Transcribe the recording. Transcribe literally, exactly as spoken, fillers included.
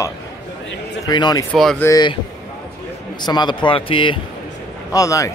three ninety-five there. Some other product here. Oh no.